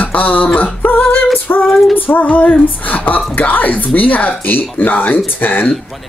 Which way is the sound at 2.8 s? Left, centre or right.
Left.